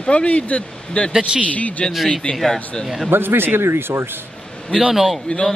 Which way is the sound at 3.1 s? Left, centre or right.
Right.